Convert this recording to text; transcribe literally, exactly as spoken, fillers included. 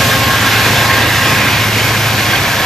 (no speech)